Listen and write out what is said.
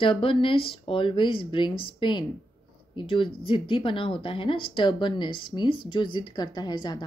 Stubbornness always brings pain. जो ज़िद्दीपना होता है ना, स्टबर्ननेस मीन्स जो ज़िद करता है ज़्यादा।